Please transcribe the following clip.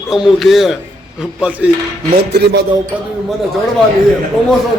પ્રમુખ એ, પછી મંત્રીમાં તો પદવી મને ચડવાની છે, પ્રમોશન.